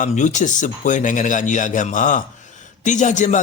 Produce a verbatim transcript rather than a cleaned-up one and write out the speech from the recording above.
မျိုးချစ်စစ်ပွဲနိုင်ငံတကာညီလာခံမှာသီးခြားကျင်းပ။